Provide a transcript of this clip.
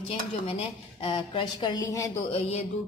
जो मैंने क्रश कर ली हैं। ये दो।